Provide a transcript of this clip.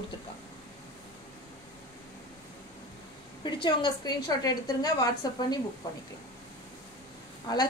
கொடுத்துருக்காங்க. பிடிச்சவங்க ஸ்க்ரீன்ஷாட் எடுத்துருங்க, வாட்ஸ்அப் பண்ணி புக் பண்ணிக்கலாம். அழகு.